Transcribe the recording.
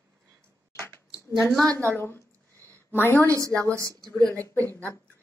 நல்லா இருந்தாலும் mayonnaise lovers இது வீடியோ லைக் பண்ணுங்க.